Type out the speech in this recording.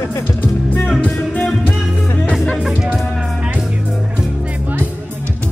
Building them castles in the sky. Thank you. Say what?